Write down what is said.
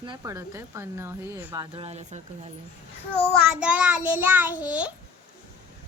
नाही पडत आहे, पण हे वादळ आल्यासारखं झालंय. सो वादळ आलेलं आहे.